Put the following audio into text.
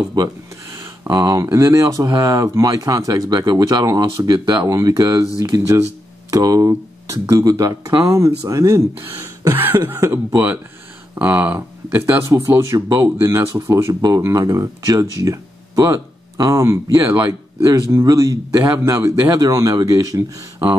But and then they also have My Contacts backup, which I don't also get that one because you can just go to google.com and sign in. But if that's what floats your boat, then that's what floats your boat. I'm not gonna judge you. But yeah, like there's really, they have their own navigation.